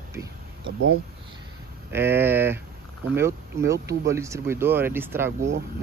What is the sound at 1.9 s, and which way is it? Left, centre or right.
Speech, centre.